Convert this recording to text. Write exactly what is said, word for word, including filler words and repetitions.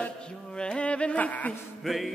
You're a heavenly thing.